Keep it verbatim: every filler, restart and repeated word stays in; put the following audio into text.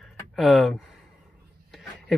Um, if